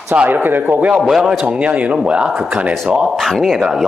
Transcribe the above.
자, 이렇게 될 거고요. 모양을 정리한 이유는 뭐야? 극한에서 당연히 얘들아.